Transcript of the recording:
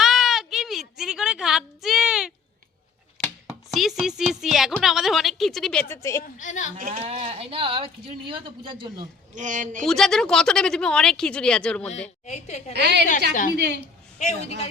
কি বিচ্ছিরি করে খাচ্ছে। C C C C, এখন আমাদের অনেক খিচুড়ি বেঁচেছে। হ্যাঁ, এই না আবার খিচুড়ি নিয়েও তো পূজার জন্য। পূজার জন্য কত নেবে তুমি? অনেক খিচুড়ি আছে ওর মধ্যে। এই তো এখানে। এই চাটনি দে। এই ওইদিকে।